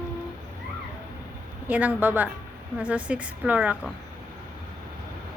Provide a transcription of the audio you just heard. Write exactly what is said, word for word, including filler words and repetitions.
Yan ang baba. Nasa sixth floor ako.